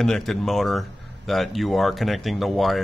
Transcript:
Connected motor that you are connecting the wire.